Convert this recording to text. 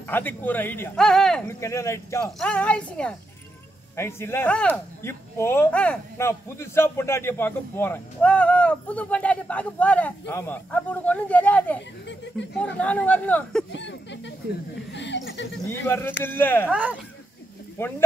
அதுக்கு ஒரு ஐடியா. உனக்கு கல்யாணம் ஆயிடுச்சா? ஆயிடுச்சுங்க. ஆயிடுச்சு இல்ல? இப்போ நான் புதுசா பொண்டாட்டிய பார்க்க போறேன். ஓஹோ, புது பொண்டாட்டி பார்க்க போறேன். ஆமா. அப்ப உனக்கு ஒண்ணும் தெரியாது, கூட நானும் வரணும். நீ வர்றது இல்ல.